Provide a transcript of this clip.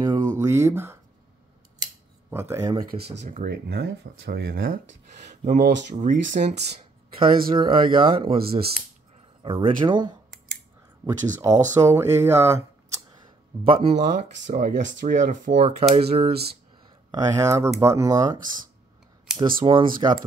New Leeb. But the Amicus is a great knife, I'll tell you that. The most recent Kizer I got was this original, which is also a button lock. So I guess 3 out of 4 Kizers I have are button locks. This one's got the